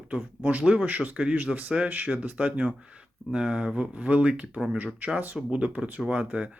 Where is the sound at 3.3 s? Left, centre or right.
Centre.